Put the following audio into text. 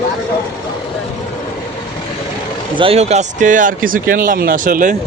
যাই হোক, আজকে আর কিছু কিনলাম না আসলে।